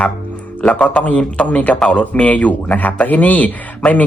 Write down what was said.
แล้วก็ต้องมีกระเป๋ารถเมล์อยู่นะครับ แต่ที่นี่ไม่มี